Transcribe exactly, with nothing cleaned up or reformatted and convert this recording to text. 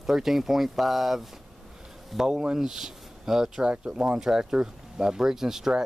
thirteen point five Bolens uh, tractor, lawn tractor by Briggs and Stratton.